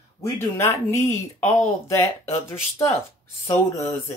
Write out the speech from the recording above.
We do not need all that other stuff. Sodas.